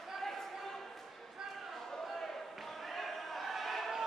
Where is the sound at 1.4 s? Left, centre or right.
Centre.